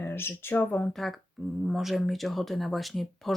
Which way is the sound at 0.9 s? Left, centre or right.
Centre.